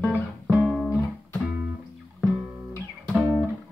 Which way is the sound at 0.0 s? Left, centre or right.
Right.